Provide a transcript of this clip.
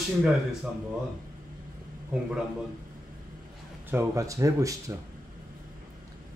무엇인가에 대해서 한번 공부를 한번 저하고 같이 해보시죠.